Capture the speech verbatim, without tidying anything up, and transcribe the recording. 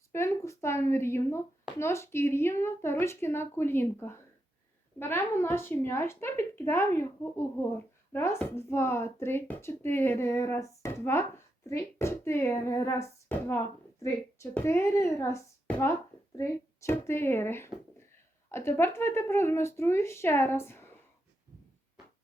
Спинку ставимо рівно, ножки рівно та ручки на колінках. Беремо наш м'яч та підкидаємо його угору. Раз, два, три, чотири. Раз, два, три, чотири. Раз, два, три, чотири. Раз, два, три, чотири. А тепер давайте продемонструю ще раз.